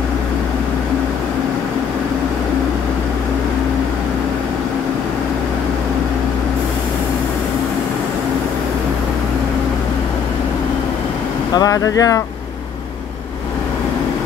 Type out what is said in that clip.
拜拜，再见了。